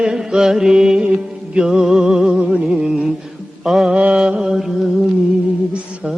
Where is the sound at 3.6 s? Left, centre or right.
Centre.